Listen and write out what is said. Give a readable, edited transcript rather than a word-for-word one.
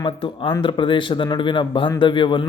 ಮತ್ತು ಆಂಧ್ರ ಪ್ರದೇಶದ ನಡುವಿನ ಬಾಂಧವ್ಯವನ್ನು.